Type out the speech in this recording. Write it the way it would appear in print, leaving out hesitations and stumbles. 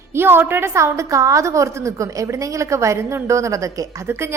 ഈ ഓട്ടോയുടെ സൗണ്ട് കാത് കോർത്ത് നിൽക്കും, എവിടുന്നെങ്കിലൊക്കെ വരുന്നുണ്ടോ എന്നുള്ളതൊക്കെ. അതൊക്കെ.